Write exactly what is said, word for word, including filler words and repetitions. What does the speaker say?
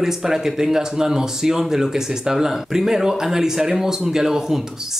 Para que tengas una noción de lo que se está hablando. Primero, analizaremos un diálogo juntos.